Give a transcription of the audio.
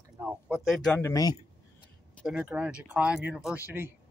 No. What they've done to me, the Nuclear Energy Crime University.